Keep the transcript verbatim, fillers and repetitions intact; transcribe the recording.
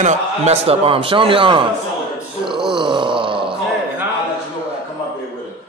A messed up arm. Show me your arm. Ugh. I'll let you know when I come up there with it.